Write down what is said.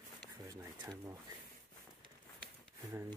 for his nighttime walk. And